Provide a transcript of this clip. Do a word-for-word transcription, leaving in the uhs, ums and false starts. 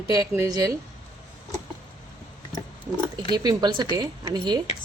Acne gel, हे पिंपलसाठी आहे आणि हे.